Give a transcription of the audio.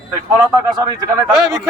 এই পলাতক আসামি যেখানে।